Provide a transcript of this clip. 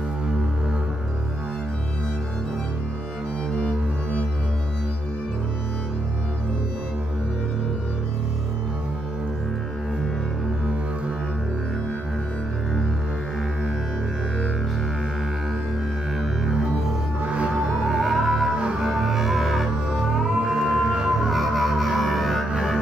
(no speech)